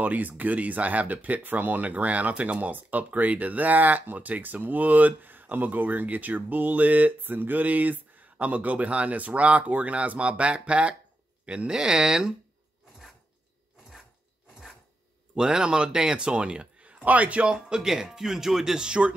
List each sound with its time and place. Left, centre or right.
0.0 s a man's voice: right
14.5 s filing: centre
15.3 s a man's voice: centre